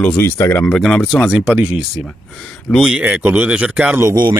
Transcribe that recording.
Su Instagram, perché è una persona simpaticissima. Lui, ecco, dovete cercarlo come